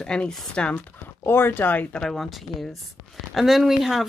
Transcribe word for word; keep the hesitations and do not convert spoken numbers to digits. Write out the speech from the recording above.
Any stamp or die that I want to use. And then we have